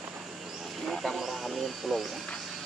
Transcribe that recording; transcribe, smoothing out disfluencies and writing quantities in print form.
កាមេរ៉ាមានប្លូ។